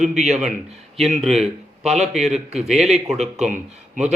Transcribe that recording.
விரும்பியவன் இன்று பல பேருக்கு வேலை கொடுக்கும்.